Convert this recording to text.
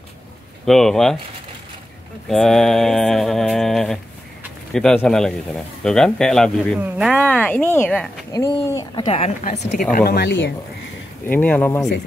Loh, Mas. Kita sana lagi sana. Loh kan kayak labirin. Nah, ini ada sedikit anomali ya. Ini anomali.